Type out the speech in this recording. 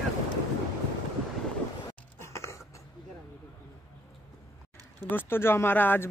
तो दोस्तों जो हमारा आज